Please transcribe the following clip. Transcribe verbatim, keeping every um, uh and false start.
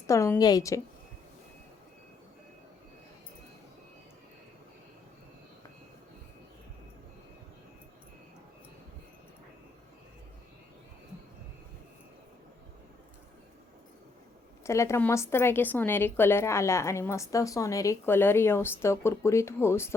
तळून घ्यायचे. चला तर मस्तपैकी सोनेरी कलर आला आणि मस्त सोनेरी कलर येऊस्त कुरकुरीत होऊस्त.